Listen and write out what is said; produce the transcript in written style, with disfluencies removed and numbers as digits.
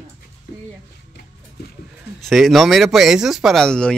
Sí, no, mire, pues eso es para doña.